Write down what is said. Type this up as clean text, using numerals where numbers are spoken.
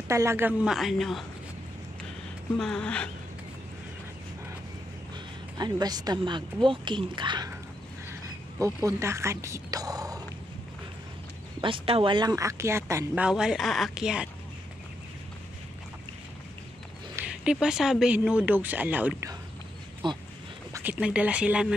Talagang maano, basta mag-walking ka. Pupunta ka dito. Basta walang akyatan, bawal aakyat. Di ba sabi, no dogs allowed? Oh, bakit nagdala sila ng